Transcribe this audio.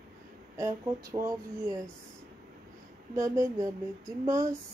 Ɛkɔ 12 years. Nana Nyame di.